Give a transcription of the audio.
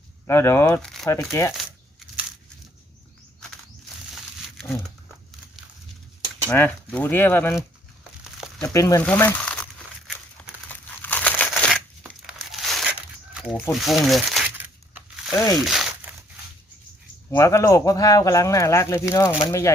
แล้วเดี๋ยวค่อยไปแกะ มาดูดิว่ามัน จะเป็นเหมือนเขาไหม โอ้ฝุ่นฟุ้งเลย เอ้ย หัวกะโหลกมะพร้าวกำลังน่ารักเลยพี่น้อง มันไม่ใหญ่